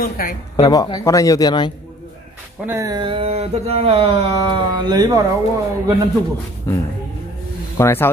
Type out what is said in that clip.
Con này nhiều tiền không anh? Con này thật ra là lấy vào đó gần 50 rồi. Ừ. Con này sao?